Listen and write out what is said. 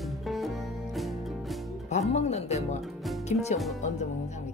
밥 먹는데 뭐 김치 얹어 먹는 사람이.